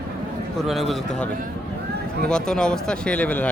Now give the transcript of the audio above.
কোরবানি উপযুক্ত হবে। কিন্তু বর্তমান অবস্থা সেই লেভেলের।